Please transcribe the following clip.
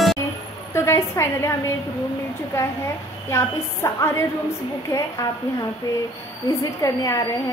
तो guys finally हमें एक रूम मिल चुका है। यहाँ पे सारे रूम्स बुक है। आप यहाँ पे विजिट करने आ रहे हैं।